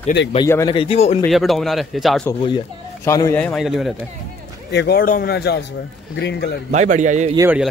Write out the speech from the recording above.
ये देख भैया, मैंने कही थी वो उन भैया पे डोमिनार है, ये 400 वही है, शानू भैया है, हमारी गली में रहते हैं। एक और डोमिनार 400 है ग्रीन कलर की। भाई बढ़िया, ये बढ़िया।